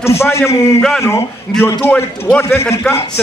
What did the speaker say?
Tufanye muungano ndio tuwe wote katika.